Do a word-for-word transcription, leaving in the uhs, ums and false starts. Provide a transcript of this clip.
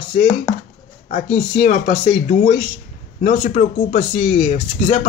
Passei. Aqui em cima passei duas. Não se preocupa se, se quiser.